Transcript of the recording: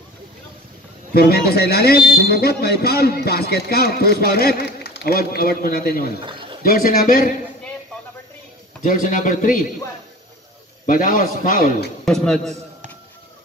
Formento sa ilalim, bumukot, may foul, basket count, post foul rep. Award mo natin yung ano. Jersey number? Jersey number 3. Badaos, foul. Post.